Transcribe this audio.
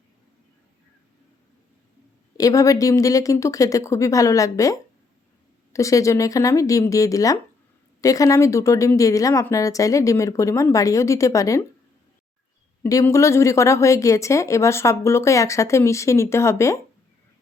এভাবে ডিম দিলে কিন্তু খেতে খুবই ভালো লাগবে, তো সেই জন্য এখানে আমি ডিম দিয়ে দিলাম। তো এখানে আমি দুটো ডিম দিয়ে দিলাম, আপনারা চাইলে ডিমের পরিমাণ বাড়িয়েও দিতে পারেন। ডিমগুলো ঝুরি করা হয়ে গিয়েছে, এবার সবগুলোকে একসাথে মিশিয়ে নিতে হবে।